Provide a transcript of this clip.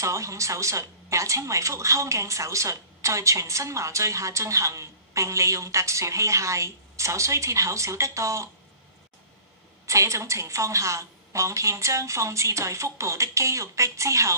鎖孔手術也稱為腹腔鏡手術，在全身麻醉下進行，並利用特殊器械，所需切口少得多。這種情況下，網片將放置在腹部的肌肉壁之後。